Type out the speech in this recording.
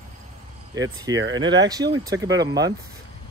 It's here, and it actually only took about a month.